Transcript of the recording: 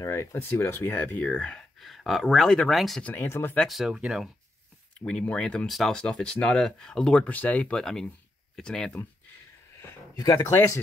All right, let's see what else we have here. Rally the Ranks. It's an anthem effect, so, you know, we need more anthem style stuff. It's not a lord per se, but, I mean, it's an anthem. You've got the classes.